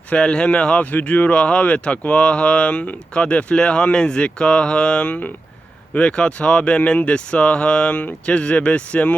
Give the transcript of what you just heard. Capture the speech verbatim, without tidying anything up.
Felhemeha fücuraha ve takvaha. Kad efleha men zekkaha. Ve kad habe men dessaha. Kezzebe.